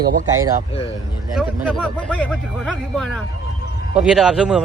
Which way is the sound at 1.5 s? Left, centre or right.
Centre.